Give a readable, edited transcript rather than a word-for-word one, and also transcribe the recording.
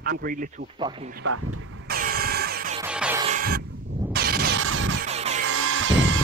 Angry little fucking spastic.